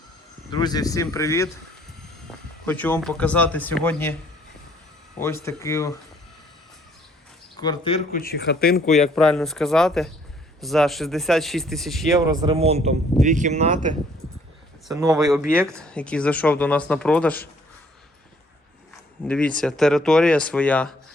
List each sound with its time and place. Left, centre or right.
0.5 s speech: centre
2.6 s speech: centre
5.2 s speech: centre
7.6 s a man's voice: centre; by 9.0 s left
9.0 s speech: centre
12.3 s speech: centre
14.8 s speech: centre
15.8 s speech: centre
19.2 s speech: centre